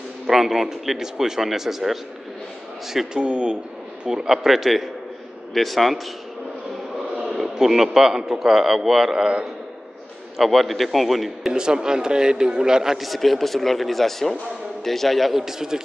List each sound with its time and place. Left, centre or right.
0.3 s a man's voice: centre
3.2 s a man's voice: centre
7.2 s a man's voice: centre
10.3 s a man's voice: centre
11.5 s a man's voice: centre